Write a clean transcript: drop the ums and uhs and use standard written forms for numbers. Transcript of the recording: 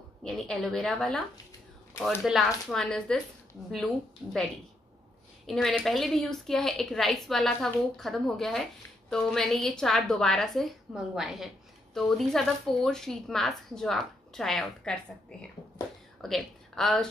यानी एलोवेरा वाला, और the last one is this blueberry. इन्हें मैंने पहले भी यूज़ किया है, एक राइस वाला था वो ख़त्म हो गया है, तो मैंने ये चार दोबारा से मंगवाए हैं। तो these are the 4 sheet mask जो आप ट्राई आउट कर सकते हैं। ओके।